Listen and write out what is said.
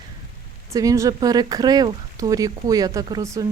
Це він вже перекрив ту ріку, я так розумію.